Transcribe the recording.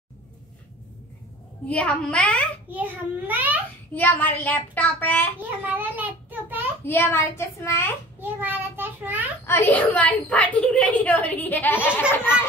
ये हम हैं, ये हम हैं, ये हमारा लैपटॉप है, ये हमारा लैपटॉप है, ये हमारा चश्मा है, ये हमारा चश्मा है, और ये हमारी पार्टी नहीं हो रही है।